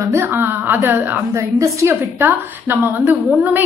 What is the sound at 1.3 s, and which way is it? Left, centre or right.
Speech, right.